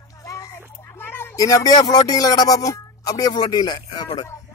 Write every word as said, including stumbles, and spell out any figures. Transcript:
இனி அப்படியே ஃப்ளோட்டிங்ல கடை பார்ப்போம். அப்படியே ஃப்ளோட்டிங்ல போடு.